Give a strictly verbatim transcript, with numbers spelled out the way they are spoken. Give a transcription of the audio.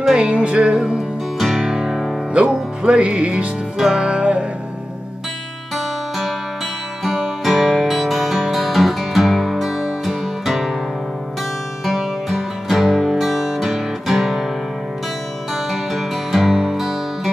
Angel, no place to fly.